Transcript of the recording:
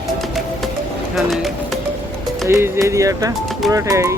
এখানে এই এরিয়াটা পুরোটাই।